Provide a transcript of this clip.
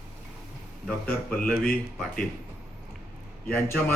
Doctor Pallavi Patil यांच्या.